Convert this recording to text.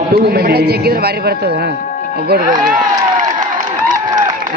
2 minutes. ಜಗ್ಗಿದ್ರೆ ಭಾರಿ ಬರ್ತದ. Good good.